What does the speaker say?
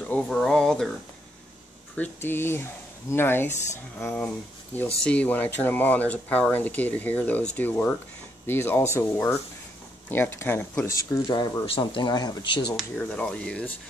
Overall, they're pretty nice. You'll see when I turn them on, there's a power indicator here. Those do work. These also work. You have to kind of put a screwdriver or something. I have a chisel here that I'll use.